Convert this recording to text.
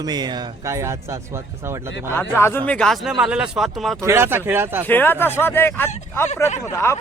तुम्ही काय आजचा स्वाद कसा वाटला तुम्हाला? आज अजून मी घास नाही मारलेला, स्वाद तुम्हाला थोडा खेळाचा. खेळाचा स्वाद एक अप्रतिम होता.